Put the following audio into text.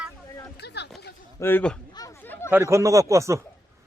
이거 다리 건너 갖고 왔어.